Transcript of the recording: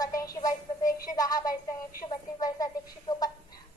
88, 22 5 110, 22 132, 22 7 154.